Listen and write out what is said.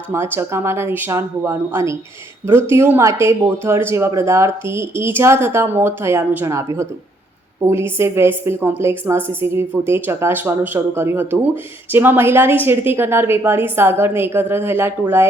હાથમાં ચકામાના નિશાન હોવાનું અને મૃત્યુ માટે બોથડ જેવા પદાર્થથી ઈજા થતા મોત થયાનું જણાવ્યું હતું. પોલીસે વેસ્ટફિલ્ડ કોમ્પ્લેક્સમાં સીસીટીવી ફૂટેજ ચકાસવાનું શરૂ કર્યું હતું, જેમાં મહિલાની છેડતી કરનાર વેપારી સાગરને એકત્ર થયેલા ટોળાએ.